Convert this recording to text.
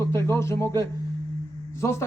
Tego, że mogę zostać.